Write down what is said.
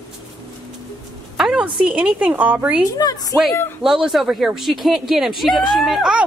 I don't see anything, Aubrey. Do you not see him? Wait, Lola's over here. She can't get him. She may. Oh!